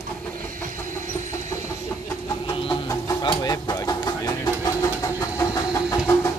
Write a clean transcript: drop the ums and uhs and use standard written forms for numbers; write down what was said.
Oh, air brake, yeah.